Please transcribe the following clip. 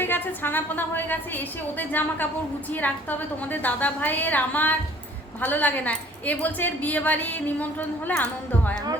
গেছে, ছানাপোনা হয়ে গেছে, এসে ওদের জামা কাপড় গুছিয়ে রাখতে হবে, তোমাদের দাদা ভাইয়ের আমার ভালো লাগে না। এ বলছে এর বিয়ে বাড়ি নিমন্ত্রণ হলে আনন্দ হয়।